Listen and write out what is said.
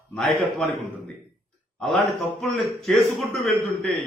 నాయకత్వానికి ఉంటుంది. అలాంటి తప్పుల్ని చేసుకుంటూ వెళ్తుంటే.